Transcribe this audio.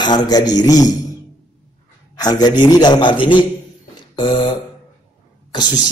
Harga diri. Harga diri dalam arti ini, kesusilaan.